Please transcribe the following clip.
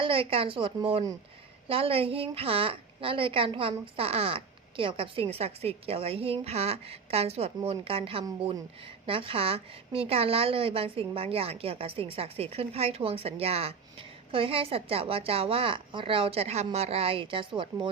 เลยการสวดมนต์ละเลยหิ้งพระละเลยการทำความสะอาดเกี่ยวกับสิ่งศักดิ์สิทธิ์เกี่ยวกับหิ้งพระ การสวดมนต์การทำบุญนะคะ มีการละเลยบางสิ่งบางอย่างเกี่ยวกับสิ่งศักดิ์สิทธิ์ขึ้นไพ่ทวงสัญญา เคยให้สัจจะวาจาว่าเราจะทำอะไรจะสวดมนต์